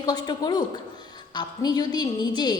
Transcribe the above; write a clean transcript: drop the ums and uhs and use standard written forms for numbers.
কষ্ট করুক। আপনি যদি নিজে।